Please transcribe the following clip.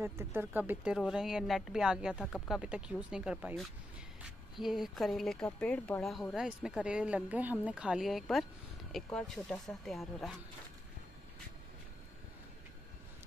तितर का बितर हो रहे हैं। ये नेट भी आ गया था कब का, अभी तक यूज़ नहीं कर पाई हूँ। ये करेले का पेड़ बड़ा हो रहा है, इसमें करेले लग गए, हमने खा लिया एक बार, एक और छोटा सा तैयार हो रहा है।